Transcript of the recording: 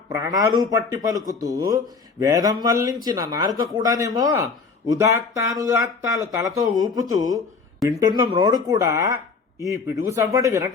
ప్రాణాలు పట్టి పలుకుతూ వేదం వల్లించిన నాలుక కూడానేమో ఉదాత్తానుదాత్తాలు తలతో ఊపుతూ వింటున్న మ్రోడు కూడా ఈ పిడుగు సవ్వడి వినటం.